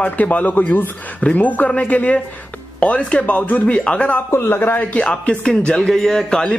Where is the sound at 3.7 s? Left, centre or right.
Left.